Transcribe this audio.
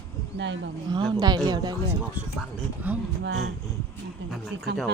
ได้บ่ อ๋อได้แล้วได้แล้ว สิเว้าสู่ฟังเด้อ ว่า นั่นล่ะเขาเจ้า